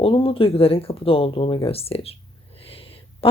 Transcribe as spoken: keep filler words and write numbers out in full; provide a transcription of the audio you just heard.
Olumlu duyguların kapıda olduğunu gösterir.